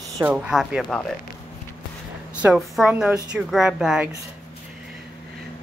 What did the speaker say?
So happy about it. So from those two grab bags,